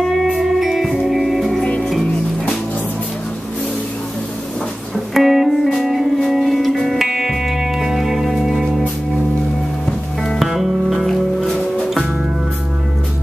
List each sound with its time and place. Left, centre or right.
0.4 s music: centre
4.9 s music: centre
7.1 s music: centre
10.4 s music: centre
11.1 s music: centre